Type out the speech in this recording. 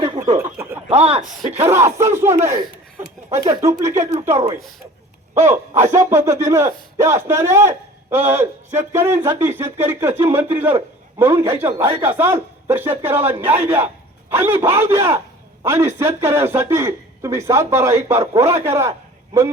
कुठं? हा, हे खरं अस्सल सोनं आहे आणि ते डुप्लिकेट लुटारू आहे. हो, अशा पद्धतीनं हे असणारे शेतकऱ्यांसाठी शेतकरी कृषी मंत्री जर म्हणून घ्यायच्या लायक असाल तर शेतकऱ्याला न्याय द्या, हमी भाव द्या आणि शेतकऱ्यांसाठी तुम्ही 7-12 एक बार कोरा करा. मग.